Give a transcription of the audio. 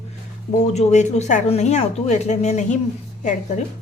બહુ જોવે એટલું સારું નહીં આવતું, એટલે મેં નહીં એડ કર્યું.